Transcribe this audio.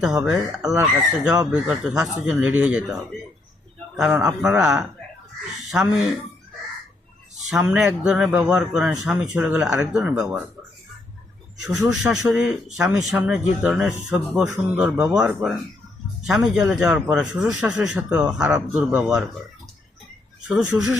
হবে, আল্লাহর কাছে জবাব করতে শাস্তির জন্য রেডি হয়ে যেতে হবে। কারণ আপনারা স্বামী সামনে এক ধরনের ব্যবহার করেন, স্বামী চলে গেলে আরেক ধরনের ব্যবহার করেন। শ্বশুর শাশুড়ি স্বামীর সামনে যে ধরনের সভ্য সুন্দর ব্যবহার করেন, স্বামী চলে যাওয়ার পরে শ্বশুর শাশুড়ির সাথেও খারাপ দুর্ব্যবহার করেন। শুধু শ্বশুর।